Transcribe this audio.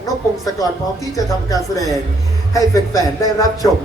นกพงศกรพร้อมที่จะทำการแสดงให้แฟนๆได้รับชม